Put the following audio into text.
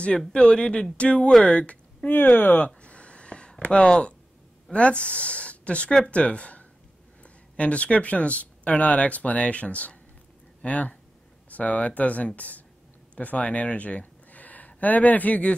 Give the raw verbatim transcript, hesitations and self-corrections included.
The ability to do work. Yeah. Well, that's descriptive. And descriptions are not explanations. Yeah. So it doesn't define energy. And there have been a few goofy